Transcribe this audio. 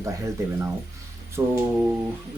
ಹೇಳ್ತೇವೆ ನಾವು. ಸೊ.